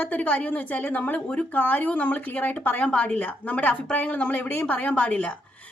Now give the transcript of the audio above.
ഒരു കാര്യം എന്ന് വെച്ചാൽ നമ്മൾ ഒരു കാര്യവും നമ്മൾ ക്ലിയർ ആയിട്ട് പറയാൻ പാടില്ല. നമ്മുടെ അഭിപ്രായങ്ങൾ നമ്മൾ എവിടെയും പറയാൻ പാടില്ല.